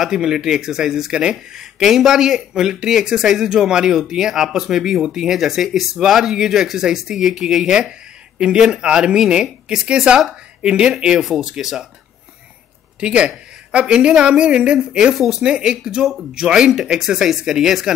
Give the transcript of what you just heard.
ही military exercises करें। कई बार ये मिलिट्री एक्सरसाइजेज जो हमारी होती हैं आपस में भी होती हैं, जैसे इस बार ये जो एक्सरसाइज थी ये की गई है इंडियन आर्मी ने, किसके साथ? Indian air force के साथ। ठीक है, अब इंडियन आर्मी और Indian air force ने एक जो ज्वाइंट एक्सरसाइज करी है, इसका